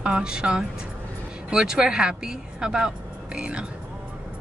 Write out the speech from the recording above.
All shocked. Which we're happy about, but you know.